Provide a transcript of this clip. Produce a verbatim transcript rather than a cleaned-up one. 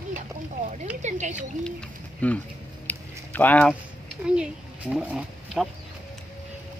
Con cò đứng trên cây sụ. Ừ. Có ăn không? Ăn gì? Không cốc.